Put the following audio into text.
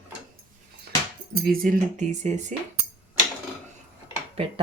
విజిల్ని తీసేసి పెట్టాలి.